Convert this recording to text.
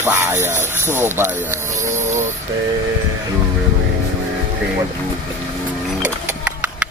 Surabaya, Surabaya. Oke.